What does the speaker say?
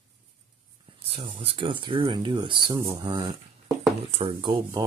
So let's go through and do a symbol hunt and look for a gold bar.